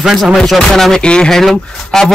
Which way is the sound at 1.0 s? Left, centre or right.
Centre.